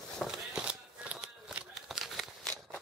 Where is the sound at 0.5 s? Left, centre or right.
Centre.